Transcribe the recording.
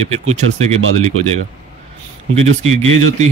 फिर कुछ अरसे के बाद लीक हो जाएगा, क्योंकि जो उसकी गेज होती।